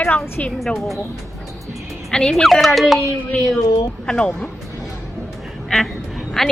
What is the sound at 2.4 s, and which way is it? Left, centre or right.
Speech, centre.